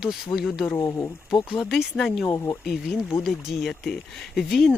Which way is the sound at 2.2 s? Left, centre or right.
Left.